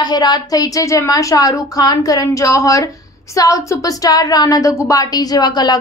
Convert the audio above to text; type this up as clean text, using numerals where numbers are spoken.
જાહેરાત થઈ છે, જેમાં શાહરૂખ ખાન, કરણ જોહર, સાઉથ સુપરસ્ટાર રાણા દગ્ગુબાટી જેવા કલાકાર.